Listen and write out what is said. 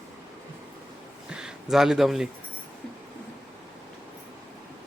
झाली दमली.